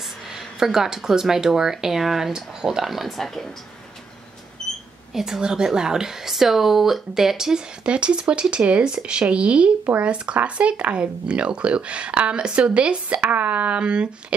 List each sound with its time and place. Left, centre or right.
0.6 s speech: centre
2.3 s speech: centre
3.1 s speech: centre
5.1 s a woman's voice: centre
5.4 s speech: right
7.8 s speech: right
8.8 s speech: right
13.4 s speech: right
13.7 s speech: right